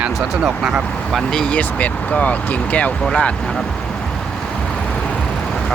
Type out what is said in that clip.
งานสวนสนุกนะครับ วันที่ 21 ก็กิ่งแก้วโคราชนะครับ